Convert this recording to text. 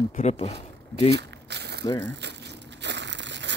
Put up a gate there.